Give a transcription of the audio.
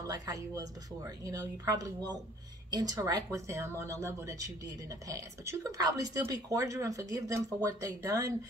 Like how you was before. You know, you probably won't interact with them on a level that you did in the past, but you can probably still be cordial and forgive them for what they've done.